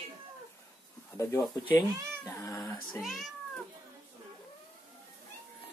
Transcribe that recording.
Ada juga kucing. Ya, sip.